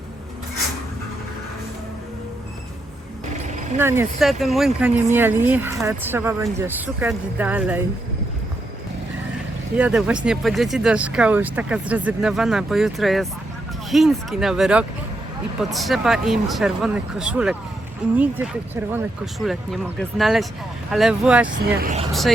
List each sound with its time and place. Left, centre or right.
3.8 s speech: centre
9.7 s speech: centre
21.4 s speech: right